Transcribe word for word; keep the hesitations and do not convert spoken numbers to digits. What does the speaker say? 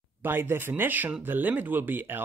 By definition, the limit will be L.